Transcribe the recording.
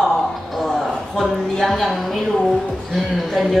คนเลี้ยงยังไม่รู้ กันเยอะ